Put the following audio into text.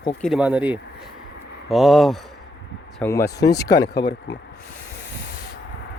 코끼리 마늘이 정말 순식간에 커버렸구만.